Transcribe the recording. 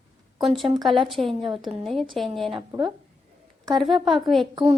కొంచెం colour change అవుతుంది. Change అయినప్పుడు కరివేపాకు ఎక్కువ.